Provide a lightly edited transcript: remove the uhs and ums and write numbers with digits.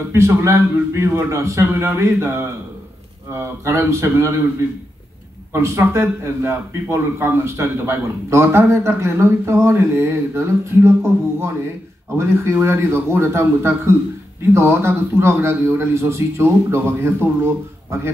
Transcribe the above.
The piece of land will be where the seminary, the current seminary will be constructed, and people will come and study the Bible. ဒီးတၢ်ရဲၣ်တၢ်ကျဲၤနီၣ်ဂံၢ်တၢဟီန့ၣ်န့ၣ် ဒီးလၢထံလီၢ်ကီၢ်ပူၤအဂီၢ်န့ၣ် အဝဲသ့ၣ်ဃ့ဝဲဒၣ်ဒ်သိးကအိၣ်ဒီးတၢ်မုာ်တၢ်ခုၣ် ဒ်သိးတၢ်ကသူၣ်ထီၣ်ကဒါက့ၤဝဲဒၣ်လံာ်စီဆှံကၠိ ဒီးပှၤကဟဲသိၣ်လိ ပှၤကဟဲ